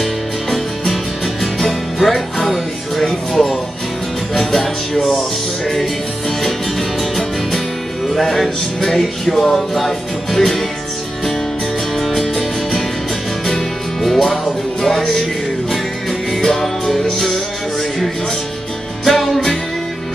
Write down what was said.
And be grateful that you're safe. Let us make your life complete while we watch you from the street. Don't leave.